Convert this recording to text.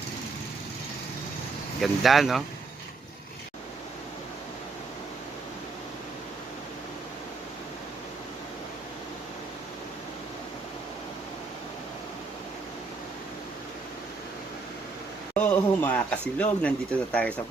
Ganda, no? Oo, mga kasilog, nandito na tayo sa